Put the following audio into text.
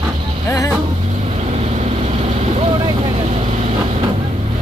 হ্যাঁ হ্যাঁ।